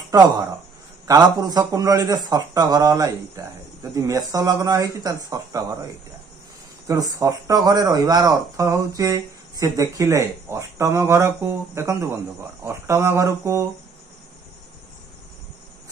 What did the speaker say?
ଷଷ୍ଠ ଘର କାଳପୁରୁଷ କୁଣ୍ଡଳୀରେ ଷଷ୍ଠ ଘର ହେଲା ଏଇଟା। ଯଦି ମେଷ ଲଗ୍ନ ହେଇଛି ତାହେଲେ ଷଷ୍ଠ ଘର ଏଇଟା। ତେଣୁ ଷଷ୍ଠ ଘରେ ରହିବାର ଅର୍ଥ ହଉଛି ସେ ଦେଖିଲେ ଅଷ୍ଟମ ଘରକୁ। ଦେଖନ୍ତୁ ବନ୍ଧୁଗଣ, ଅଷ୍ଟମ ଘରକୁ।